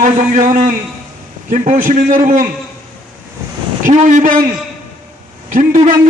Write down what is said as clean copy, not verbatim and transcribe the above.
존경하는 김포 시민 여러분, 기호 2번 김두관.